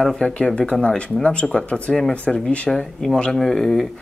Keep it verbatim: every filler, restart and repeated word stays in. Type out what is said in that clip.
Jakie wykonaliśmy. Na przykład pracujemy w serwisie i możemy